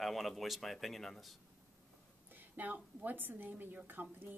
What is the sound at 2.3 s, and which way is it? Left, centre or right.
A woman's voice, right.